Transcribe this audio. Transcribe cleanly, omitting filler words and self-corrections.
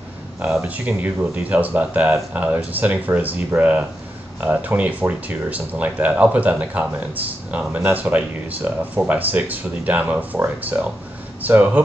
But you can Google details about that. There's a setting for a zebra, 2842 or something like that. I'll put that in the comments, and that's what I use, 4x6 for the Dymo 4XL. So hope